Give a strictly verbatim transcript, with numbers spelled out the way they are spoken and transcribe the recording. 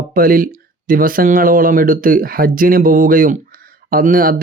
കപ്പലിൽ ദിവസങ്ങളോളമെടുത്ത് ഹജ്ജിന് പോവുകയും അന്ന്.